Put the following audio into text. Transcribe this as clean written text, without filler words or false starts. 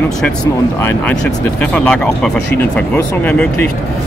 Schätzen und ein Einschätzen der Trefferlage auch bei verschiedenen Vergrößerungen ermöglicht.